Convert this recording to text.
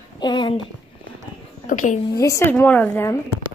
And, okay, this is one of them.